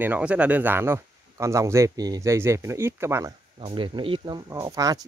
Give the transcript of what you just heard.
Này nó cũng rất là đơn giản thôi. Còn dòng rệp thì dày rệp thì nó ít các bạn ạ. Dòng rệp nó ít lắm, nó phá.